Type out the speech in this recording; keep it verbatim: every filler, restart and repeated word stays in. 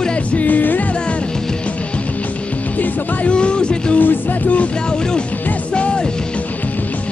Reči never. Tí, čo majú žitú svätú pravdu, nestoj.